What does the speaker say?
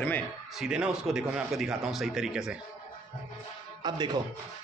में सीधे ना उसको देखो, मैं आपको दिखाता हूँ सही तरीके से। अब देखो।